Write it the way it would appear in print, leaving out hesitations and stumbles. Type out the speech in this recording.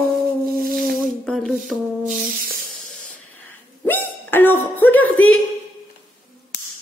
Il bat le temps. Oui, alors regardez.